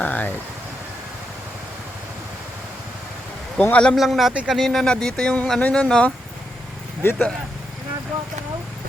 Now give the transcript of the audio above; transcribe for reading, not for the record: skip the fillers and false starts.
Alright. Kung alam lang natin kanina na dito yung ano yun, no? Dito. Ginagawa pa raw.